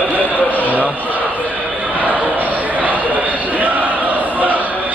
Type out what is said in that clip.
No.